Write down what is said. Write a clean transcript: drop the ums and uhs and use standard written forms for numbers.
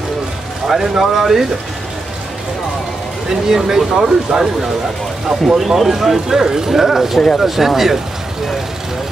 I didn't know that either. Indian made motors? I didn't know that. Outboard motors right there, isn't it? Yeah, Check out the sign. Indian.